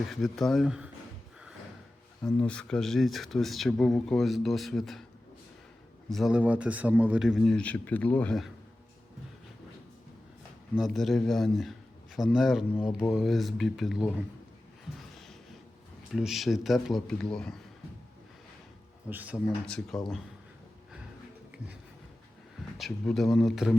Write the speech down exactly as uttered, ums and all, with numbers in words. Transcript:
Вітаю. А ну скажіть, хтось, чи був у когось досвід заливати самовирівнюючі підлоги на дерев'яні, фанерну або О С Б підлогу. Плюс ще й тепла підлога. Аж самому цікаво. Чи буде воно тримати.